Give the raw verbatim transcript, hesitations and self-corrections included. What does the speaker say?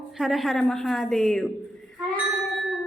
Hara Hara Mahadev.